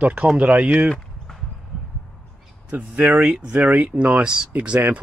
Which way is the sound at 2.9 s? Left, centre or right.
Right.